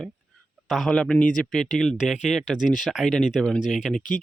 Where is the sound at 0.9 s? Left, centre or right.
Centre.